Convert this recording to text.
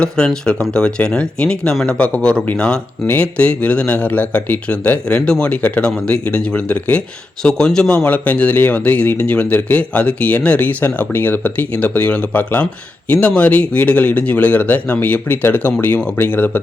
Hello friends, welcome to our channel. இன்றைக்கி நம்ம என்ன பார்க்க போகிறோம் அப்படின்னா, நேற்று விருதுநகரில் கட்டிகிட்டு இருந்த 2 மாடி கட்டடம் வந்து இடிஞ்சு விழுந்திருக்கு. ஸோ கொஞ்சமாக மழை பெஞ்சதுலேயே வந்து இது இடிஞ்சு விழுந்திருக்கு. அதுக்கு என்ன ரீசன் அப்படிங்கிறத பற்றி இந்த பதிவில் வந்து பார்க்கலாம். இந்த மாதிரி வீடுகள் இடிஞ்சு விழுகிறத நம்ம எப்படி தடுக்க முடியும் அப்படிங்கிறத பற்றி.